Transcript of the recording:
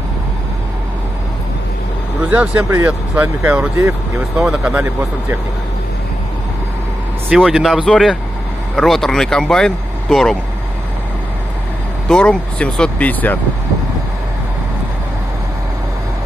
Друзья, всем привет! С вами Михаил Рудеев, и вы снова на канале Boston Technic. Сегодня на обзоре роторный комбайн Torum. Torum 750.